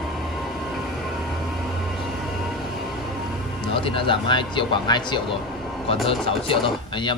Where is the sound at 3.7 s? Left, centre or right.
Centre.